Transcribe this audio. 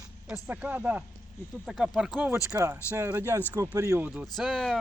Естакада, і тут така парковочка ще радянського періоду. Це